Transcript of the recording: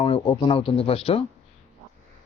Open అవుతుంది first.